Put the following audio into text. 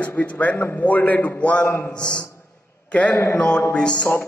Which when molded once cannot be softened.